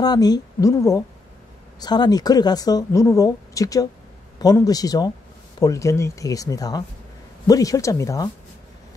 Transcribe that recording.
사람이 걸어가서 눈으로 직접 보는 것이죠. 볼견이 되겠습니다. 머리 혈자입니다.